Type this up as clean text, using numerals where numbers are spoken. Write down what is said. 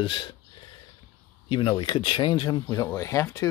Even though we could change them, we don't really have to.